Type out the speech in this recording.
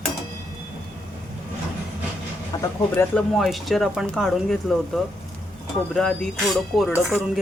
आता खोबऱ्यातलं मॉइश्चर आपण काढून घेतलं होतं. खोबरं आधी थोडं कोरडं करून.